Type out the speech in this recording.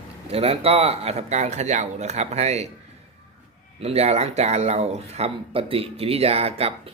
จากนั้นก็ทำการเขย่านะครับ ให้ น้ำยาล้างจานเราทำปฏิกิริยากับ